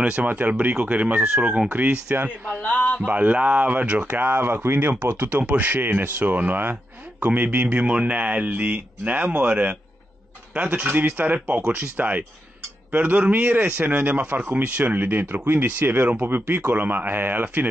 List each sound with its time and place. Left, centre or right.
0.0 s speech: right
2.6 s speech: left
3.1 s speech: right